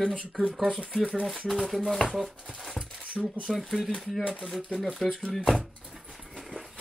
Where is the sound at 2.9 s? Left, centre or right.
Right.